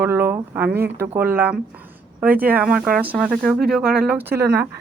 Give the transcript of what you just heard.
করলো, আমি একটু করলাম। ওই যে আমার করার সময় তো কেউ ভিডিও করার লোক ছিল না।